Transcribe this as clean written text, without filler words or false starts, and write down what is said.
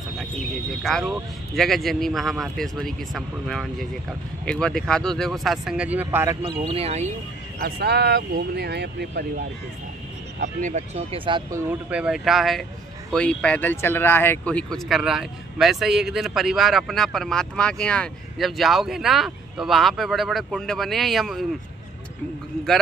सदा की जय जयकार हो। जगत जननी महामातेश्वरी की संपूर्ण भगवान जय जयकार। एक बार दिखा दो, देखो सात संगत जी, मैं पार्क में घूमने आई हूँ और सब घूमने आए अपने परिवार के साथ, अपने बच्चों के साथ। कोई ऊँट पे बैठा है, कोई पैदल चल रहा है, कोई कुछ कर रहा है। वैसे ही एक दिन परिवार अपना परमात्मा के यहाँ जब जाओगे ना तो वहाँ पे बड़े बड़े कुंड बने हैं या।